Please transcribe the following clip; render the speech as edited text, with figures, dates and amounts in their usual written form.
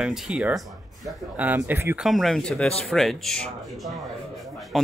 Here, if you come round to this fridge, on